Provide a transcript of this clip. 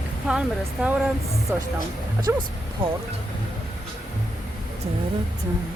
Palm Restaurant, coś tam. A czemu sport?